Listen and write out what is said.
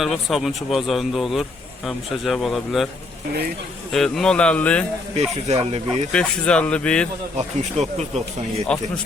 Bax, Sabunçu bazarında olur. Həmişə gəlib ala bilər. 050 551 551 69 97. 60.